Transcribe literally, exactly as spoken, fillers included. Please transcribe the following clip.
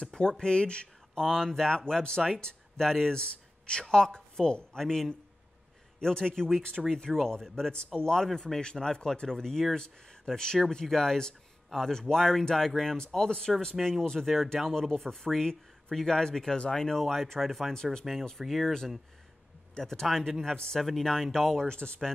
Support page on that website that is chock full. I mean, it'll take you weeks to read through all of it, but it's a lot of information that I've collected over the years that I've shared with you guys. Uh, there's wiring diagrams. All the service manuals are there, downloadable for free for you guys, because I know I tried to find service manuals for years and at the time didn't have seventy-nine dollars to spend.